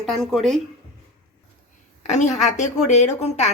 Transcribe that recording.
টান করেই আমি হাতে করে এরকম টান।